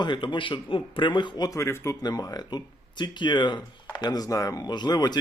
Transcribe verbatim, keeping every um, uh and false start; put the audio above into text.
Тому що, ну, прямих отворів тут немає. Тут тільки, я не знаю, можливо, тільки.